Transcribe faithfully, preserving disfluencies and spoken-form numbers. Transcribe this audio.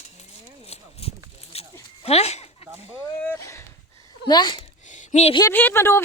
ฮะ เนะ นี่พีทพีทมาดู